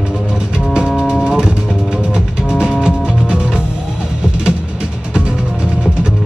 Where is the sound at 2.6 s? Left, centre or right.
Centre.